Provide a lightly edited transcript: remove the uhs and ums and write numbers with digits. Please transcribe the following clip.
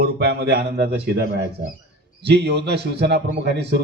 रुपयामध्ये आनंदाचा शिधा मिळायचा. जी योजना शिवसेना प्रमुखांनी सुरू.